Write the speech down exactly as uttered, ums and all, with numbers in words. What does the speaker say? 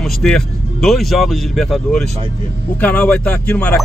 Vamos ter dois jogos de Libertadores. Vai ter. O canal vai estar aqui no Maracanã.